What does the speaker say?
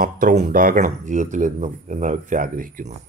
മാത്രം ഉണ്ടാകണം ജീവിതത്തിലെന്നും എന്ന വ്യക്തി ആഗ്രഹിക്കുന്നു.